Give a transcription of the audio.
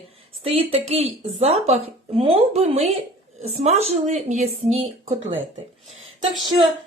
Стоїть такий запах, мов би ми смажили м'ясні котлети. Так що.